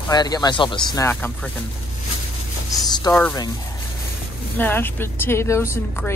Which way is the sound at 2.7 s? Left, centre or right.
Centre.